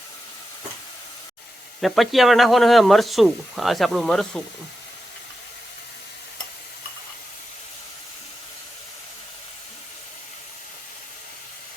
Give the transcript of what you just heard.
ને પછી આપણે નાખવાનું છે મરચું. આ છે આપણું મરચું.